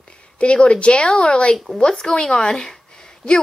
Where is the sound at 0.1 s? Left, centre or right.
Left.